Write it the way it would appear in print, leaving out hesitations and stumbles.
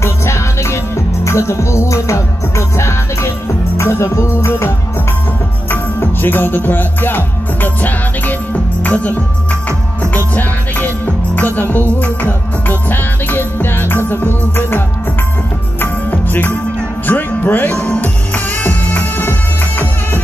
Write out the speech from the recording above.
No time to get, 'cause I'm moving up. No time to get, 'cause I'm moving up. She got the crowd, yo. No time to get, 'cause I'm. No time to get, 'cause I'm moving up. No time to get down, 'cause I'm moving up. She drink break.